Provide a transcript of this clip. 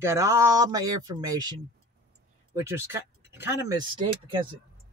Got all my information, which was kind of a mistake because